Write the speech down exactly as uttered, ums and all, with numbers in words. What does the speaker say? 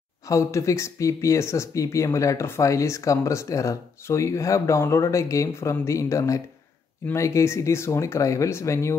How to fix P P S S P P emulator file is compressed error. So you have downloaded a game from the internet. In my case it is Sonic Rivals. When you